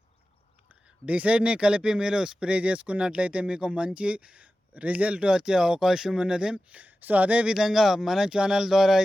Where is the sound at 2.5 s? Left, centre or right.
Right.